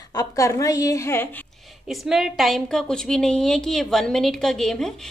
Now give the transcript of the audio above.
अब करना ये है, इसमें टाइम का कुछ भी नहीं है कि ये 1 मिनट का गेम है।